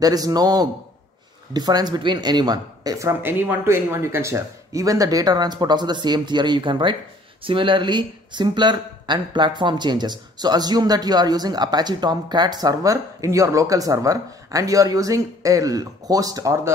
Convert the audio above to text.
There is no difference between anyone. From anyone to anyone you can share. Even the data transport also the same theory you can write. Similarly, simpler and platform changes. So assume that you are using Apache Tomcat server in your local server and you are using a host or the